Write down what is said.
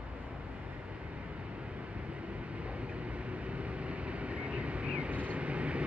(no speech)